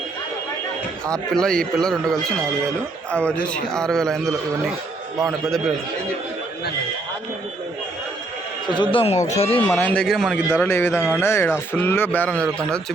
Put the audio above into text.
ఆ పిల్ల ఈ పిల్ల రెండు కలిసి 4000, అవి వచ్చేసి 6500. ఇవన్నీ బాగున్నాయి పెద్ద పిల్లలు. సో చూద్దాం ఒకసారి మన ఆయన దగ్గర మనకి ధరలు ఏ విధంగా ఉన్నాయి. ఇక్కడ ఫుల్ బేరం జరుగుతుండదు.